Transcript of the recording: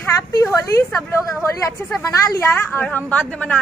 Happy Holi, सब लोग होली अच्छे से मना लिया है और हम बाद में मना।